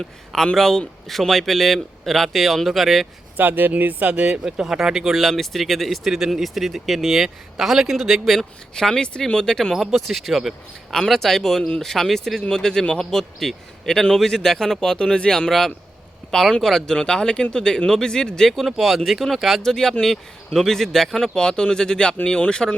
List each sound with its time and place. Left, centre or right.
0.5 s a man's voice: centre
3.3 s speech: right
4.1 s speech: right
4.4 s speech: centre
5.2 s a man's voice: centre
6.1 s speech: centre
6.4 s a man's voice: centre
8.4 s speech: centre
9.9 s a man's voice: centre
11.1 s speech: centre
12.4 s speech: centre
15.4 s speech: centre
18.6 s a man's voice: centre
19.6 s speech: centre